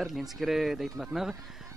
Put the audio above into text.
Lli nsker d aytmatneɣ.